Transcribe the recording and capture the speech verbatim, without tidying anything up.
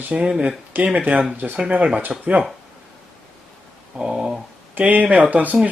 게임에 대한 이제 설명을 마쳤고요. 어, 게임의 어떤 승리.